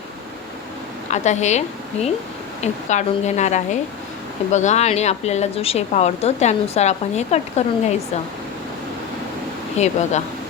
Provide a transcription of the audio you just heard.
आता हे मी एक काढून घेणार आहे. हे बघा, आणि आपल्याला जो शेप आवडतो त्यानुसार आपण हे कट करून घ्यायचं. हे बघा.